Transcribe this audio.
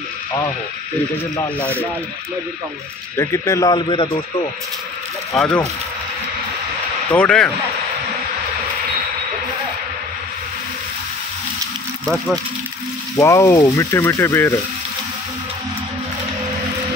आहो ठीक है, लाल लाल लाल। देख कितने लाल बेर है दोस्तों। आ जाओ तोड़े बस बस। वाओ मीठे मीठे बेर।